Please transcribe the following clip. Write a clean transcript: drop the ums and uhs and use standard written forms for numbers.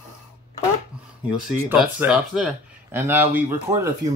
You'll see that stops there. And now we recorded a few